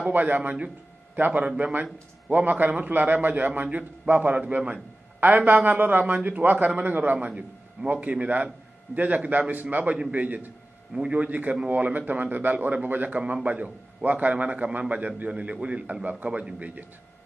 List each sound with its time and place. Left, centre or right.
0.1 s a man's voice: right
0.4 s a man's voice: right
1.1 s a man's voice: right
13.2 s a man's voice: right